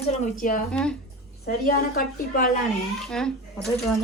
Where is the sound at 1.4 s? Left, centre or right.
Left.